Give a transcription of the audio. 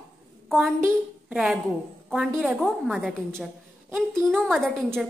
कॉन्डिरेगो mother tincture. इन तीनों mother tincture.